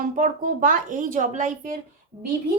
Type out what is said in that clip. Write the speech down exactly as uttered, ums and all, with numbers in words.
সম্পর্ক বা এই জব লাইফের বিভিন্ন।